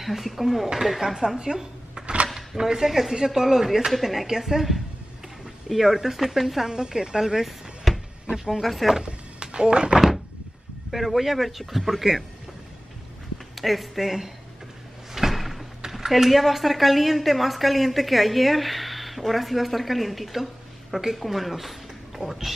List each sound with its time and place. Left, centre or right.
0.0 s a woman's voice: centre
1.0 s speech: centre
1.4 s a sound: centre
2.3 s speech: centre
2.9 s speech: centre
3.9 s a woman's voice: centre
4.3 s speech: centre
6.7 s a woman's voice: right; by 8.9 s centre
9.0 s speech: right
10.9 s a woman's voice: centre
13.6 s a woman's voice: centre
15.1 s slam: centre
15.8 s a sound: centre
16.1 s a woman's voice: centre